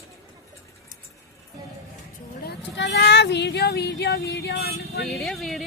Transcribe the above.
చూడొచ్చు కదా, video video video అనుకోని. Video video.